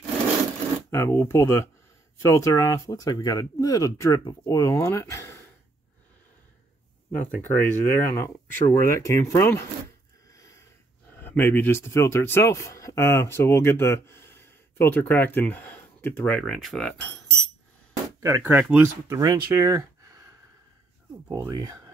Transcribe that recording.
But we'll pull the filter off. Looks like we got a little drip of oil on it. Nothing crazy there. I'm not sure where that came from. Maybe just the filter itself. So we'll get the filter cracked and get the right wrench for that. Got it cracked loose with the wrench here. I'll pull the